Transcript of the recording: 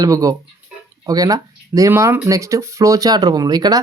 Go. ఓకేనా? దీన్ని మనం next flow chart రూపంలో ఇక్కడ.